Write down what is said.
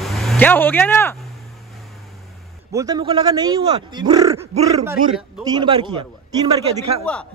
क्या हो गया ना? बोलता मेरे को लगा नहीं हुआ। बुर्र बुर्र बुर्र, तीन बार किया, तीन बार किया, दिखा।